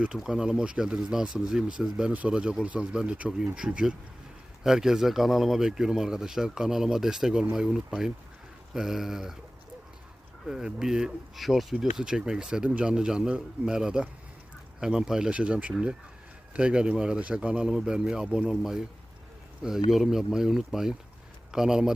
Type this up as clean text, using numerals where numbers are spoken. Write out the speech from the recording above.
YouTube kanalıma hoş geldiniz. Nasılsınız, iyi misiniz? Beni soracak olursanız ben de çok iyiyim şükür. Herkese kanalıma bekliyorum arkadaşlar. Kanalıma destek olmayı unutmayın. Bir shorts videosu çekmek istedim. Canlı canlı Mera'da. Hemen paylaşacağım şimdi. Tekrar diyorum arkadaşlar, kanalımı beğenmeyi, abone olmayı, yorum yapmayı unutmayın. Kanalıma